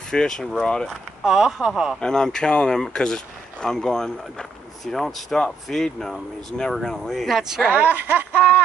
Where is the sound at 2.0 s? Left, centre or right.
Centre.